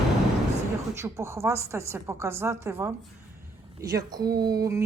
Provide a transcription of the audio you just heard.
Я хочу похвастатися, показати вам, яку.